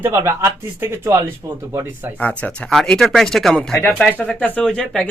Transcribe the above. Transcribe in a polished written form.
নিতে পারবে 38 থেকে 44 পর্যন্ত বডি সাইজ। আচ্ছা আচ্ছা, আর এটার প্রাইসটা কেমন থাকবে? এটা প্রাইসটা থাকতেছে ওই যে প্যাকেজ।